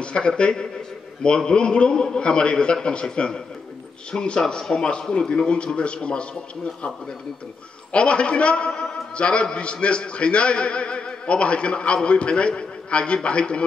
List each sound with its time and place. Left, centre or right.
0.0 s a sound: left
0.4 s a man's voice: left
7.9 s a man's voice: left